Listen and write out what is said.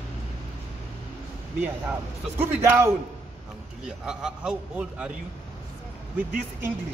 Me, I have. Scoop it down. Tulia. How old are you? With this English.